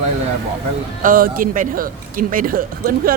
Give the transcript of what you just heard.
อะไรเลยบอกให้ เออ กินไปเถอะ กินไปเถอะ เพื่อนๆ